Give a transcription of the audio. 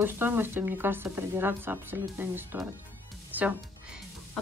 Стоимостью, мне кажется, придираться абсолютно не стоит. Все.